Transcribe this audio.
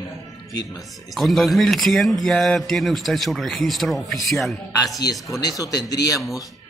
Firmas. Con 2100 ya tiene usted su registro oficial. Así es, con eso tendríamos.